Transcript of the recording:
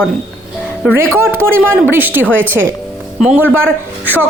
Record পরিমাণ বৃষ্টি হয়েছে। মঙ্গলবার।